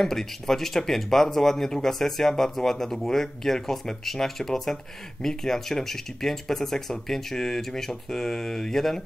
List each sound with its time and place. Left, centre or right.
0.0 s speech: centre